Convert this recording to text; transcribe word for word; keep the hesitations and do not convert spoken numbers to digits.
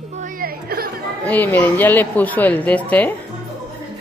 Y miren, ya le puso el de este.